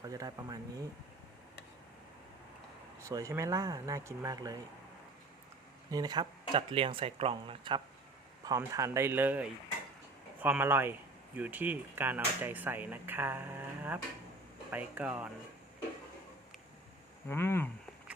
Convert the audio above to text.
ก็จะได้ประมาณนี้ สวยใช่ไหมล่ะ น่ากินมากเลย นี่นะครับ จัดเรียงใส่กล่องนะครับ พร้อมทานได้เลย ความอร่อยอยู่ที่การเอาใจใส่นะครับ ไปก่อน